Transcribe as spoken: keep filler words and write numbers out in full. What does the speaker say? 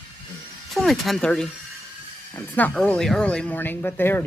It's only ten thirty. It's not early, early morning, but they already